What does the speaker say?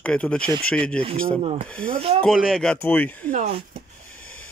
To do ciebie przyjedzie jakiś tam No, no. No dobra. Kolega twój. No.